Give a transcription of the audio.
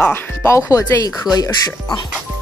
啊，包括这一颗也是啊。